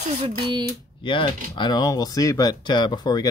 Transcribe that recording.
This would be... Yeah, I don't know. We'll see. But before we get